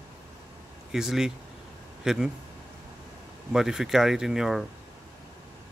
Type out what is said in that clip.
Easily hidden, but if you carry it in your